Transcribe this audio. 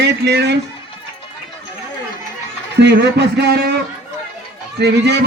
Leaders Shri Rufus గారు, శ్రీ విజయ్.